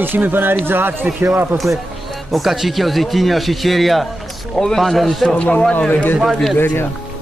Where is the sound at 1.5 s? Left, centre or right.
Centre.